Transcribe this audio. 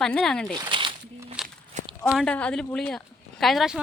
പന്നലാങ്ങണ്ടേ? വേണ്ട, അതിൽ പുളിയാ. കഴിഞ്ഞ പ്രാവശ്യം.